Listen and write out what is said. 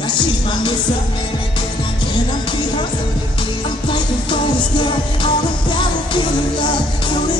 She's my Miss America, can I be her? I'm fighting for this girl on a battlefield of love.